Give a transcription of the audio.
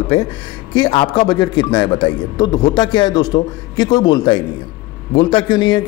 पे कि आपका बजट कितना है बताइए। तो होता क्या है दोस्तों कि कोई बोलता ही नहीं है। बोलता क्यों नहीं है?